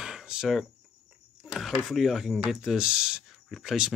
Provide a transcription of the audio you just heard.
So hopefully I can get this replacement.